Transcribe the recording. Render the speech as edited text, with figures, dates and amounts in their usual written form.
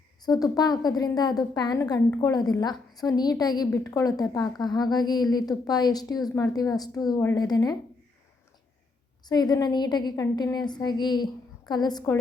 So ತುಪ್ಪ ಹಾಕೋದ್ರಿಂದ ಅದು ಪ್ಯಾನ್ಗೆ ಅಂಟ್ಕೊಳ್ಳೋದಿಲ್ಲ. ಸೊ ನೀಟಾಗಿ ಬಿಟ್ಕೊಳ್ಳುತ್ತೆ ಪಾಕ. ಹಾಗಾಗಿ ಇಲ್ಲಿ ತುಪ್ಪ ಎಷ್ಟು ಯೂಸ್ ಮಾಡ್ತೀವಿ ಅಷ್ಟು ಒಳ್ಳೆಯದೇ. ಸೊ ಇದನ್ನು ನೀಟಾಗಿ ಕಂಟಿನ್ಯೂಸ್ ಆಗಿ ಕಲಸ್ಕೊಳ್ಳಿ.